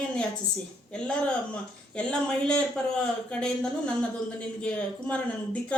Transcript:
ಯಾಚಿಸಿ ಎಲ್ಲ ಮಹಿಳೆಯರ ಪರವ ಕಡೆಯಿಂದನೂ ನನ್ನದೊಂದು ನಿನಗೆ ಕುಮಾರಣ್ಣನ ಧಿಕ್ಕಾರ.